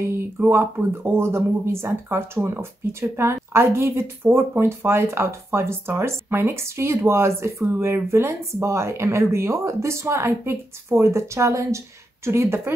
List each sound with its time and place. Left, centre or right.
0.0 s a sound: right
0.5 s speech: right
12.3 s speech: right